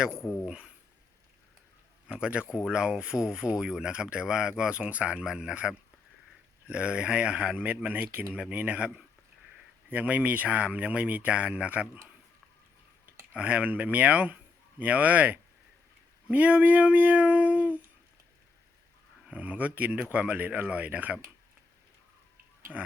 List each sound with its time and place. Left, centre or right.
0.4 s speech: centre
2.0 s speech: centre
13.3 s speech: centre
19.3 s speech: centre